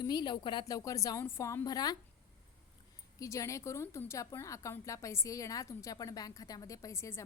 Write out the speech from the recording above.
तुम्ही लवकरात लवकर जाऊन फॉर्म भरा की जेणेकरून तुमच्या पण अकाउंटला पैसे येणार, तुमच्या पण बँक खात्यामध्ये पैसे जमा.